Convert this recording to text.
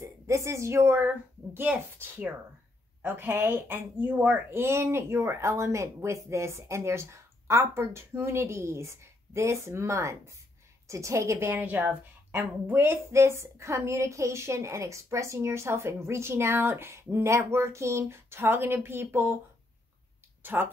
This is your gift here, okay? And you are in your element with this, and there's opportunities this month to take advantage of. And with this communication and expressing yourself and reaching out, networking, talking to people,